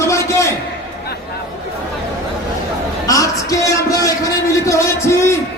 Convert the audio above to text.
সবাইকে। আজকে আমরা এখানে মিলিত হয়েছি।